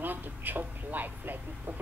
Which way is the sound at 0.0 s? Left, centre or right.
Right.